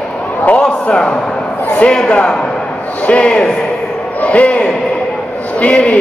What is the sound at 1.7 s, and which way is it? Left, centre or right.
A man's voice, centre.